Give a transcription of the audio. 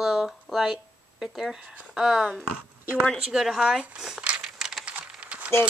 Little light right there. You want it to go to high. Then